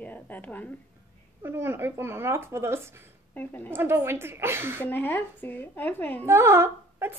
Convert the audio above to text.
Yeah, that one. I don't want to open my mouth for this. Open it. I don't want to. You're gonna have to open. Oh, it's